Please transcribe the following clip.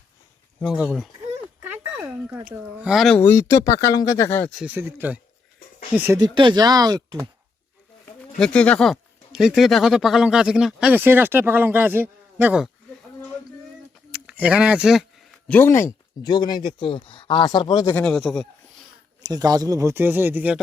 লঙ্কাগুলো। কাঁচা লঙ্কা তো। আরে ওই তো পাকা লঙ্কা দেখা যাচ্ছে সেদিকটায়, তুমি সেদিকটায় যাও একটু দেখতে দেখো, সেদিক থেকে দেখো তো পাকা লঙ্কা আছে কিনা। আচ্ছা সে গাছটায় পাকা লঙ্কা আছে দেখো, এখানে আছে। যোগ নাই, যোগ নাই দেখতে, আসার পরে দেখে নেবে তোকে। এই গাছগুলো ভর্তি হয়েছে এদিকে একটা।